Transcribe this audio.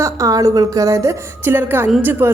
ആളുകൾക്ക്, അതായത് ചിലർക്ക് 5